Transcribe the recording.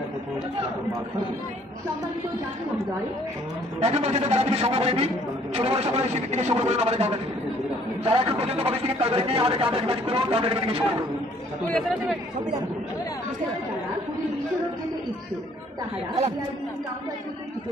সম্মানিত যাত্রী মহোদয়, এখন পর্যন্ত তারা টিকিট সংগ্রহ করেনি, ছোট বড় সকলের টিকিট সংগ্রহ করুন আমাদের কাউন্টার থেকে। যারা এখন পর্যন্ত প্রবেশ টিকিট ক্রয় করেননি, আমাদের কাউন্টারে যোগাযোগ করুন, কাউন্টারে টিকিট সংগ্রহ করুন। আপনারা যারা কুড়িল বিশ্ব রোড যেতে ইচ্ছুক তাহারা ভিআইপি কাউন্টার থেকে টিকিট।